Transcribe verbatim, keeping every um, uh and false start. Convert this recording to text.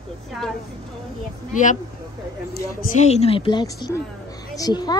Yes, ma'am. Yep. Say hi in my vlog. Say hi.